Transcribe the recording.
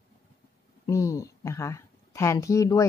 นี่นะคะ แทนที่ด้วย